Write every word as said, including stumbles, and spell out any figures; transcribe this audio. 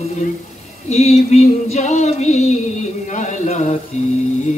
Ibin jabing alaki.